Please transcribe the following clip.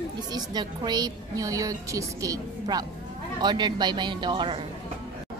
This is the crepe New York cheesecake ordered by my daughter.